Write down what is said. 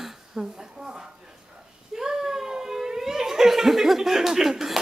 来。